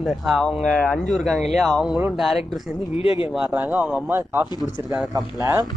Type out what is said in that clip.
அவங்க அஞ்சு இருக்காங்க இல்லையா, அவங்களும் டேரக்டர் சேர்ந்து வீடியோ கேம் ஆடுறாங்க. அவங்க அம்மா காஃபி குடிச்சிருக்காங்க கப்பில்.